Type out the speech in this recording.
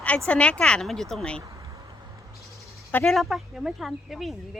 ไอ้ snack น่ะมันอยู่ตรงไหน ไปได้แล้วไป เดี๋ยวไม่ทันได้วิ่งอีก.